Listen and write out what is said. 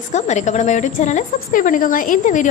மறக்காம நம்ம யூடியூப் சேனலை சப்ஸ்கிரைப் பண்ணிக்கோங்க. இந்த வீடியோ.